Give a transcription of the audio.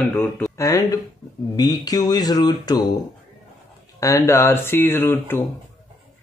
Root 2 and BQ is root 2 and RC is root 2.